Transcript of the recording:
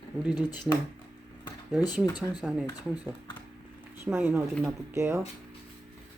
우리 리치는 열심히 청소하네요. 청소. 희망이는 어딨나 볼게요.